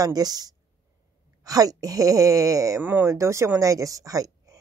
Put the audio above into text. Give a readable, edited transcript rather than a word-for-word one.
です。はい。もうどうしようもないです。はい。